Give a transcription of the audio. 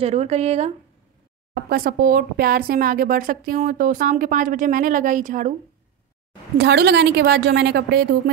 ज़रूर करिएगा। आपका सपोर्ट प्यार से मैं आगे बढ़ सकती हूँ। तो शाम के 5 बजे मैंने लगाई झाड़ू। झाड़ू लगाने के बाद जो मैंने कपड़े धूप में।